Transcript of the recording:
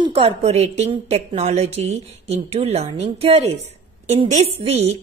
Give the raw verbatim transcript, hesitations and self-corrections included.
Incorporating technology into learning theories. In this week,